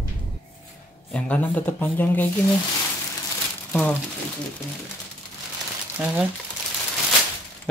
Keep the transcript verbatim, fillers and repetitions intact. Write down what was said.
Yang kanan tetap panjang kayak gini. Oh. Ya kan?